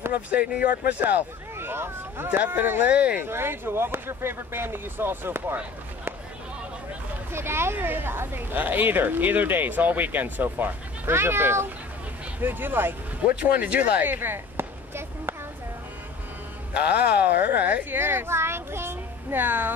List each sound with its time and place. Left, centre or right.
0.3 s a woman's voice: centre
3.3 s a woman's voice: right
7.3 s a woman's voice: right
16.7 s a woman's voice: centre